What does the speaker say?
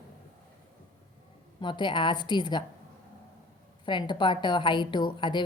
మొత్తం as టీజ్గా front part height అదే.